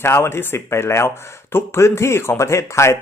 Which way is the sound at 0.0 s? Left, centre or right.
Left.